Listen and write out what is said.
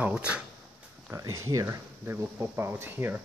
Out here, they will pop out here.